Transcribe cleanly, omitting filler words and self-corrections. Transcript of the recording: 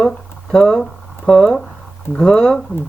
ಥ, ಫ, ಘ.